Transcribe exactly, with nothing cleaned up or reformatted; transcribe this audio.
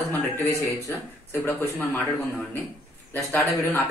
మనం రెక్టిఫై చేయొచ్చు. సో ఇప్పుడు ఆ క్వశ్చన్ మనం మాట్లాడుకుందామండి. Let's start video. నా.